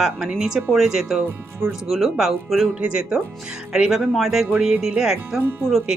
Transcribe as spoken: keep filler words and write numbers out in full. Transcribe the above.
মানে নিচে পড়ে যেত ফ্রুটসগুলো বা উপরে উঠে যেত। আর এইভাবে ময়দায় গড়িয়ে দিলে একদম পুরো কেক।